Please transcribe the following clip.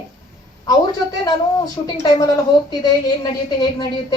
ಅವ್ರ ಜೊತೆ ನಾನು ಶೂಟಿಂಗ್ ಟೈಮಲ್ಲೆಲ್ಲ ಹೋಗ್ತಿದ್ದೆ, ಹೇಗೆ ನಡೆಯುತ್ತೆ, ಹೇಗೆ ನಡೆಯುತ್ತೆ.